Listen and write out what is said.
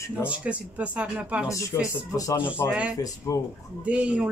Não se esqueçam de passar na página do Facebook. Não se esqueça de passar na página do Facebook. Deem um